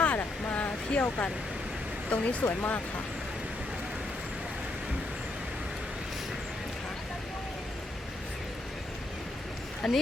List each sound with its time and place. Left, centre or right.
0.0 s a sound: left
0.9 s speech: left
2.4 s speech: left
9.8 s speech: centre